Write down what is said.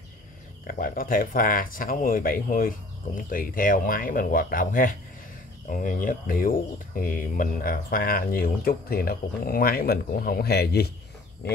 Các bạn có thể pha 60 70 cũng tùy theo máy mình hoạt động ha. Nhớt điểu thì mình pha nhiều một chút thì nó cũng máy mình cũng không hề gì.